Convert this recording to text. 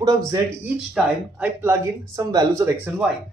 Of z each time I plug in some values of x and y.